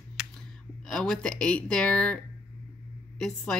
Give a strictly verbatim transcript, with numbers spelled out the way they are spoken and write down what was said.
Uh, with the eight there, it's like